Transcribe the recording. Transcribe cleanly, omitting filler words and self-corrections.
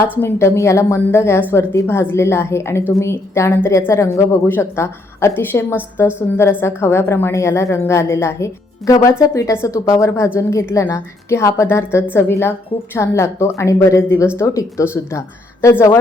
5 मिनटं मी याला मंद गॅसवरती भाजलेला आहे आणि तुम्ही त्यानंतर याचा रंग बघू शकता. अतिशय मस्त सुंदर असा खव्याप्रमाणे याला रंग आलेला आहे. गव्हाचं पीठ असं तुपावर भाजून घेतलं ना की हा पदार्थ चवीला खूप छान लागतो आणि बरेच दिवस तो टिकतो सुद्धा. तर जवळ.